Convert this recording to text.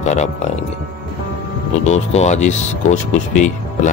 छुटकारा पाएंगे। तो दोस्तों, आज इस कोशपुष्पी प्लांट।